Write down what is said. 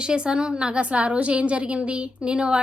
చేశాను, నాకు అసలు ఆ రోజు ఏం జరిగింది, నేను.